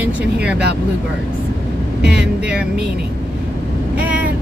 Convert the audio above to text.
Mention here about bluebirds and their meaning. And